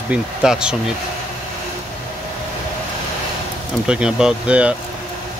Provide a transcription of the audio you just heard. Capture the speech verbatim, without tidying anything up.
Been touched on it. I'm talking about there.